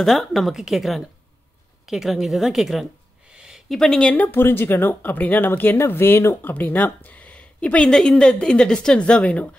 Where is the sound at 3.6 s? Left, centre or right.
Centre.